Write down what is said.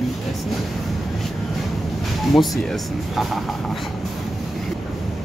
Nicht essen? Muss sie essen. Hahaha.